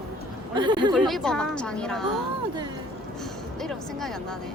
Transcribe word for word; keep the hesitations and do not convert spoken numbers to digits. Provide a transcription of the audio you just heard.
걸리버 막창이랑 아, 네. 이름 생각이 안 나네.